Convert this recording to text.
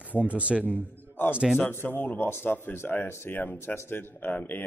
Perform to a certain standard? So all of our stuff is ASTM tested,